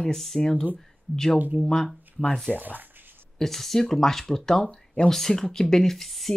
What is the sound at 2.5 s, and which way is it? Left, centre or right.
Speech, centre.